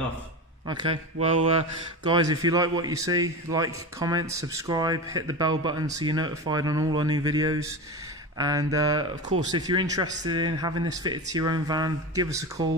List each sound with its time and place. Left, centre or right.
1.2 s a man's voice: centre